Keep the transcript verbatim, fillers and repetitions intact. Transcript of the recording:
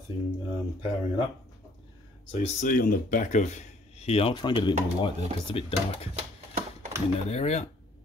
Thing um, powering it up. So you see on the back of here, I'll try and get a bit more light there because it's a bit dark in that area.